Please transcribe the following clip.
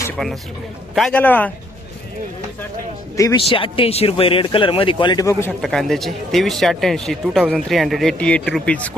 50 रुपये. काय गेला हा? 2388 रुपये. रेड कलर मध्ये क्वालिटी बघू शकता कांद्याची. 2388, ₹2388.